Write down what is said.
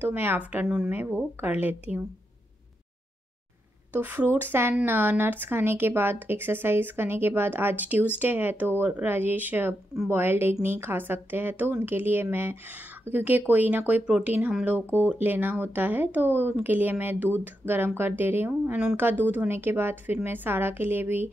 तो मैं आफ्टरनून में वो कर लेती हूँ। तो fruits and nuts खाने के बाद, एक्सरसाइज करने के बाद, आज ट्यूसडे है तो राजेश बॉयल्ड एग नहीं खा सकते हैं, तो उनके लिए मैं, क्योंकि कोई ना कोई प्रोटीन हम लोगों को लेना होता है, तो उनके लिए मैं दूध गर्म कर दे रही हूँ। एंड उनका दूध होने के बाद फिर मैं सारा के लिए भी।